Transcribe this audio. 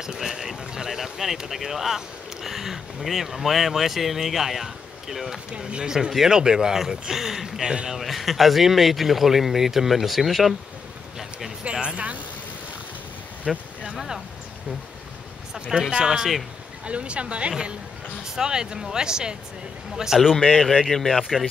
שזה העיתון של העדה האפגנית, אתה כאילו, מגניב, המורה שלי לנהיגה היה, כאילו, כי אין הרבה בארץ. כן, אין הרבה. אז אם הייתם יכולים, הייתם נוסעים לשם? לאפגניסטן? אפגניסטן? כן. למה לא? סבתא טיול שורשים. עלו משם ברגל. מסורת, זה מורשת, זה מורשת. עלו מרגל מאפגניסטן.